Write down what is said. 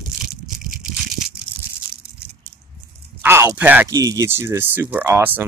ALPAKEE gets you this super awesome